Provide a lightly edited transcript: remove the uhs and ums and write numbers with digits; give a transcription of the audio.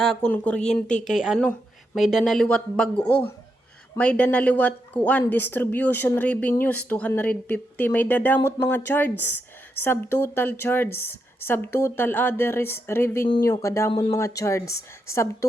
Akon kuryente kay ano, may-ada na liwat bag-o. May-ada na liwat kuan, distribution revenues, 250. May-ada damo it mga charge, subtotal charge, subtotal other revenue, kadamo hin mga charge.